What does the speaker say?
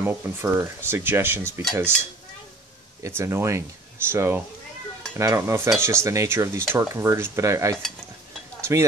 I'm open for suggestions because it's annoying. So, and I don't know if that's just the nature of these torque converters, but to me.